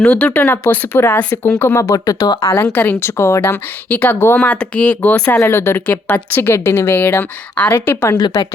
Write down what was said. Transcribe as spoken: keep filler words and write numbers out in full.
నుదుటున పసుపు రాసి కుంకుమ బొట్టుతో అలంకరించుకోవడం, ఇక గోమాతకి గోశాలలో దొరికే పచ్చిగడ్డిని వేయడం, అరటి పండ్లు పెట్టడం.